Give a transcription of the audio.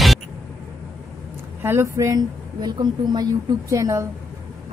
Hello friend, welcome to my YouTube channel.